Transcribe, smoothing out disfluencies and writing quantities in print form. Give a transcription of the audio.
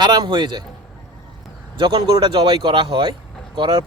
হারাম হয়ে যায়। যখন গরুটা জবাই করা হয়, করার।